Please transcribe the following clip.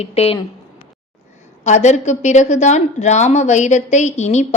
விட்டேன். அதற்குப் பிறகுதான் ராம வைரத்தை இனி.